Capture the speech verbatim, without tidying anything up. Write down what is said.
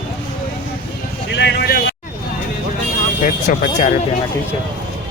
એકસો પચાસ રૂપિયામાં ટી શર્ટ.